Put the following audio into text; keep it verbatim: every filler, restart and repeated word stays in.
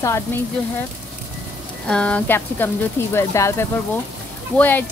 साथ में जो है कैप्सिकम जो थी, बेल पेपर, वो वो ऐड।